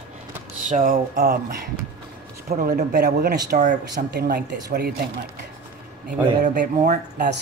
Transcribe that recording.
So let's put a little bit of, we're going to start with something like this. What do you think, Mike? Maybe a little bit more. That's